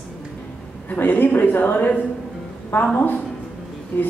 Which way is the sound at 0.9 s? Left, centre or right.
Left.